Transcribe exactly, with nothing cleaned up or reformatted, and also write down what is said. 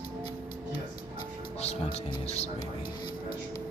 He has captured my heart and my life Spontaneous, maybe. immeasurably.